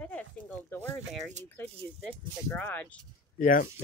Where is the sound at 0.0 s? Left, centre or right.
Centre.